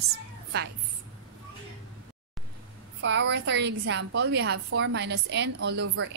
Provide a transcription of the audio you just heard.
5. For our third example, we have 4 minus n all over